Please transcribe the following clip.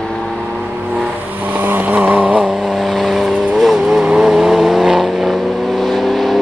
(no speech)